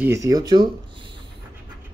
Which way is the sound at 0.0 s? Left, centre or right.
Centre.